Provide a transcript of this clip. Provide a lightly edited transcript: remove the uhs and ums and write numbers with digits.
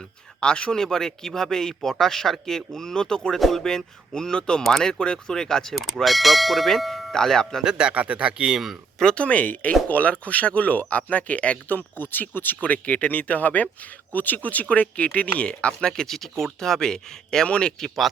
আসুন এবারে কিভাবে এই পটাশ সারকে উন্নত করে তুলবেন, উন্নত মানের করে তুলে গাছে গোড়ায় প্রয়োগ করবেন, তাহলে আপনাদের দেখাতে থাকি। প্রথমেই এই কলার খোসাগুলো আপনাকে একদম কুচি কুচি করে কেটে নিতে হবে। কুচি কুচি করে কেটে নিয়ে আপনাকে যেটি করতে হবে, এমন একটি